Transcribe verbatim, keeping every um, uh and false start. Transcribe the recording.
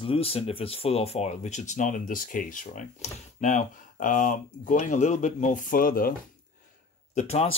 If it's full of oil, which it's not in this case, right? Now, um, going a little bit more further, the trans